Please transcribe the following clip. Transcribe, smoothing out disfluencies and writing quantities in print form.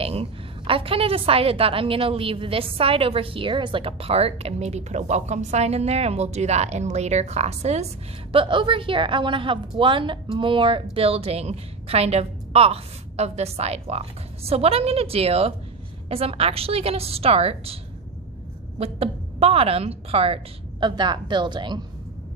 I've kind of decided that I'm gonna leave this side over here as like a park and maybe put a welcome sign in there, and we'll do that in later classes. But over here, I wanna have one more building kind of off of the sidewalk. So what I'm gonna do is I'm actually gonna start with the bottom part of that building.